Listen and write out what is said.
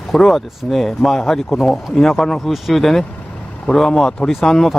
これはですね、まあやはりこの田舎の風習でね、これはまあ鳥さんの